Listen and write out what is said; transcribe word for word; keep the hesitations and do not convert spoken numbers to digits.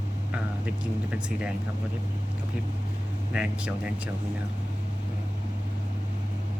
อ่าจริงๆจะเป็นสีแดงครับกระพริบกระพริบ แดงเขียวแดงเขียวนี่นะครับ